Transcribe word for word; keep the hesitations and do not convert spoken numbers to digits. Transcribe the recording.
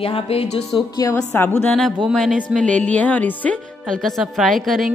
यहाँ पे जो सोक किया हुआ साबूदाना है वो मैंने इसमें ले लिया है और इसे हल्का सा फ्राई करेंगे।